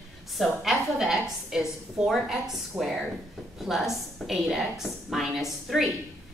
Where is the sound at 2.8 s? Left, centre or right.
Right.